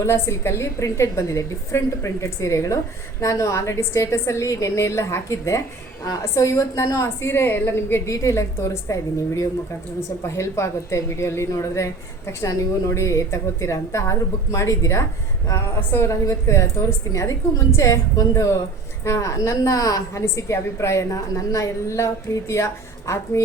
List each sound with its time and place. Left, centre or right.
0.0 s a woman's voice: left
7.2 s a woman's voice: left
8.0 s a woman's voice: left
15.8 s a woman's voice: left
16.0 s a woman's voice: left